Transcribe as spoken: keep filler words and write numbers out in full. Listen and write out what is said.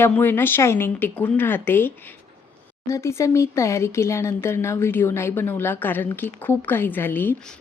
त्यामुळे ना शायनिंग टिकून राहते. तिचा मी तयारी केल्यानंतर ना व्हिडिओ नाही बनवला, कारण की खूप घाई झाली.